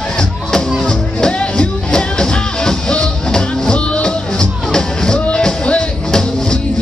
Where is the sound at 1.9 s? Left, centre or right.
Centre.